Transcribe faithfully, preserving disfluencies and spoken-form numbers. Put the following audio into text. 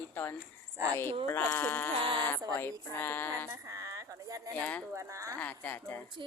ตอนปล่อยปลา ขอบคุณค่ะ ปล่อยปลา สวัสดีค่ะทุกท่านนะคะ ขออนุญาตแนะนำตัวนะ จ้าจ้าจ้า หนูชื่อ